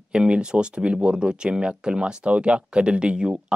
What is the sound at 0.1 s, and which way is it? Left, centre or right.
Speech, centre.